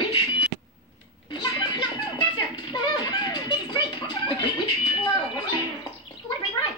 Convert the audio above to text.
Faster! This is great! Whoa, what a great ride!